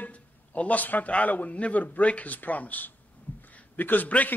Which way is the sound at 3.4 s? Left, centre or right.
Left.